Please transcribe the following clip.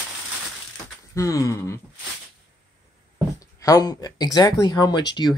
Exactly how much do you